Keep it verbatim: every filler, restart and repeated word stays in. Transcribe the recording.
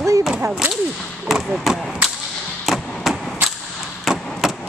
Believe it how good he is at that.